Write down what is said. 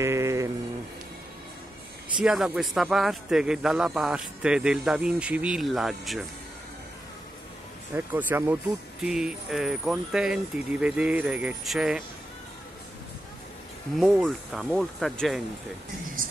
Sia da questa parte che dalla parte del Da Vinci Village. Ecco, siamo tutti contenti di vedere che c'è molta, molta gente.